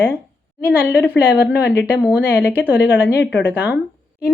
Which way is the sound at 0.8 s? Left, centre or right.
Left.